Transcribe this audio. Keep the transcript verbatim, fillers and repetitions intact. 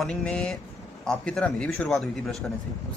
Morning में आपकी तरह मेरी भी शुरुआत हुई थी ब्रश करने से।